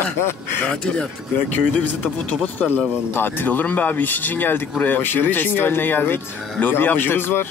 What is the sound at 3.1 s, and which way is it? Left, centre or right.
Speech, left.